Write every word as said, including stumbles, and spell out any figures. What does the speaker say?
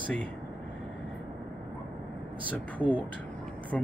See support from.